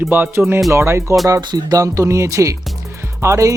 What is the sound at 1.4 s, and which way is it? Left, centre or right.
Speech, right.